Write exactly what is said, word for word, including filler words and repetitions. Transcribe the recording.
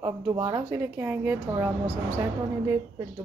अब दोबारा से लेके आएंगे, थोड़ा मौसम सेट होने दे, फिर।